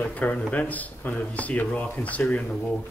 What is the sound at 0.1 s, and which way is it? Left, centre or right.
Speech, centre.